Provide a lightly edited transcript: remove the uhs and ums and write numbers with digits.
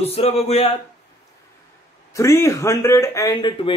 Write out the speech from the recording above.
दुसरं बघूयात. 320.